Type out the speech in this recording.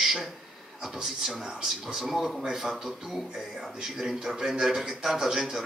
A posizionarsi in questo modo come hai fatto tu e a decidere di intraprendere, perché tanta gente.